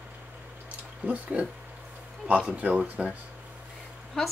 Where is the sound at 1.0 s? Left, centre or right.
Right.